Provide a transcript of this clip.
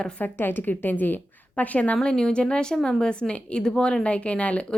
Perfect ആയിട്ട് കിട്ടുകയും ചെയ്യും. പക്ഷേ നമ്മൾ ന്യൂ ജനറേഷൻ മെമ്പേഴ്സിന് ഇതുപോലെ ഉണ്ടായിക്കഴിഞ്ഞാൽ.